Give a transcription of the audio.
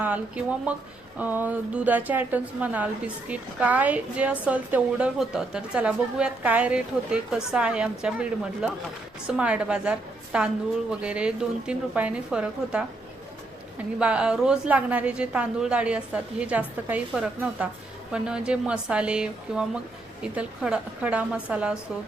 किंवा मग दुधाचे आयटम्स म्हणाल, बिस्किट काय जे असेल तेवढं होतं. तर चला बघूयात काय रेट होते, कसं आहे आमच्या बीडमधलं स्मार्ट बाजार. तांदूळ वगैरे 2-3 रुपयाने फरक होता आणि रोज लागणारे जे तांदूळ डाळी असतात हे जास्त काही फरक नव्हता. पण जे मसाले किंवा मग इतर खडा खडा मसाला असो.